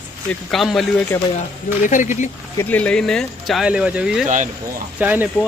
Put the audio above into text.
એક કામ મળ્યું હોય કે ભાઈ આ જો દેખાય ને કેટલી કેટલી લઈને ચાય લેવા જવી છે. ચાય ને પૌવા. ચાય ને પૌવા.